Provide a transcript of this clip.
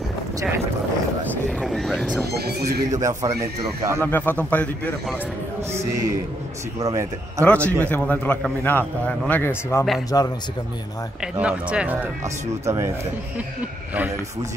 Certo. Sì. Comunque siamo un po' confusi, quindi dobbiamo fare mente locale. Quando abbiamo fatto un paio di birre poi la stimiamo. Sì, sicuramente. Però ci mettiamo dentro la camminata, non è che si va a mangiare e non si cammina. No, certo. No, assolutamente. No, nei rifugi.